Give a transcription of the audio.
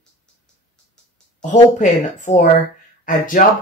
Hoping for a job.